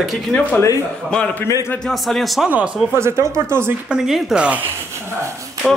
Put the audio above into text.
Aqui, que nem eu falei, mano, primeiro que nós tem uma salinha só nossa. Eu vou fazer até um portãozinho aqui pra ninguém entrar. Ô,